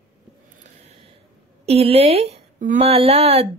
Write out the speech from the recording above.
Il est malade.